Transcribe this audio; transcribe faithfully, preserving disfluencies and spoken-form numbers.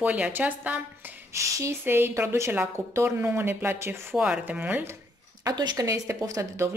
Folia aceasta și se introduce la cuptor, nouă ne place foarte mult. Atunci când ne este poftă de dovleac,